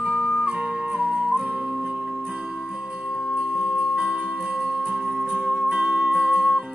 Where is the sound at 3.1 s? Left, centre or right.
Right.